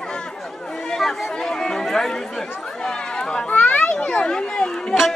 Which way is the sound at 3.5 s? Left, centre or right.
Left.